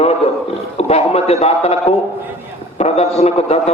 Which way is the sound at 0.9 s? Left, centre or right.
Left.